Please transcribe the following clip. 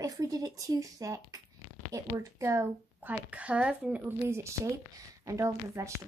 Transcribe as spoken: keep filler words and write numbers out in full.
If we did it too thick, it would go quite curved and it would lose its shape and all the vegetables.